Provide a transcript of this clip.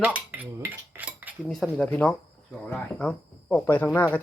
เนาะ เออ คลิปนี้สั้นนี่แหละพี่น้อง สองไร่ เอาออกไปทางหน้าก็